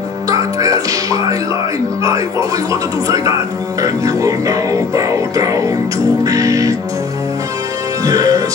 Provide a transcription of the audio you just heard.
That is my line! I've always wanted to say that! And you will now bow down to me. Yes.